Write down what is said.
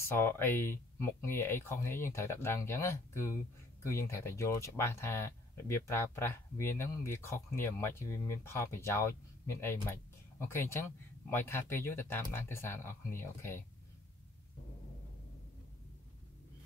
សរអីមុខងារអីខុសគ្នាយើងត្រូវតែដឹងអញ្ចឹងណាគឺយើងត្រូវតែយល់ច្បាស់ថារបៀបប្រើប្រាស់វាហ្នឹងវាខុសគ្នាមិនវាមានផលប្រយោជន៍មានអីមិន។ OK អញ្ចឹងកុំឲ្យខាតពេលយូរទៅតាមដានទស្សនាទាំងអស់គ្នា។ OK។